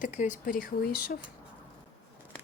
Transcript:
Такий ось пиріг вийшов.